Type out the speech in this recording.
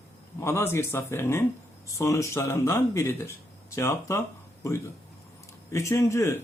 Malazgirt Zaferi'nin sonuçlarından biridir. Cevap da buydu. Üçüncü.